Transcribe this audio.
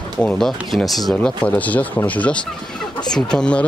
Onu da yine sizlerle paylaşacağız, konuşacağız. Sultanların